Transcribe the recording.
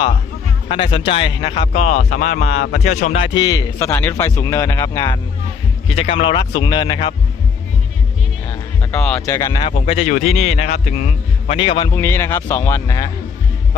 ท่านใดสนใจนะครับ ก็สามารถมาเที่ยวชมได้ที่สถานีรถไฟสูงเนินนะครับ งานกิจกรรมเรารักสูงเนินนะครับ แล้วก็เจอกันนะครับผมก็จะอยู่ที่นี่นะครับ ถึงวันนี้กับวันพรุ่งนี้นะครับ2 วันนะฮะ